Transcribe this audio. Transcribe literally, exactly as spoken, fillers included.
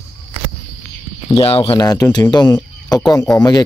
ยาวขนาดจนถึงต้องเอากล้องออกมา